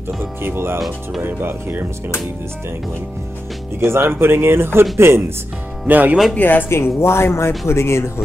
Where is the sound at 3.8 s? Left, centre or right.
Right.